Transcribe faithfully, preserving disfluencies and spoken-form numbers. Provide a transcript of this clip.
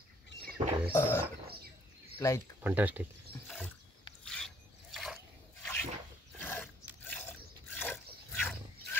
Like fantastic.